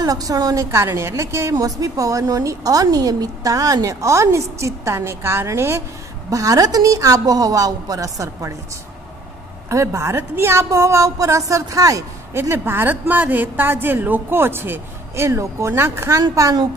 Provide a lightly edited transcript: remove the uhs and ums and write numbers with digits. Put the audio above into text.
લક્ષણોને કારણે, એટલે કે મોસમી પવનોની અનિયમિતતા અને અનિશ્ચિતતાને કારણે ભારતની આબોહવા ઉપર અસર પડે છે. હવે ભારતની આબોહવા ઉપર અસર થાય એટલે ભારતમાં રહેતા જે લોકો છે એ લોકોના ખાનપાન.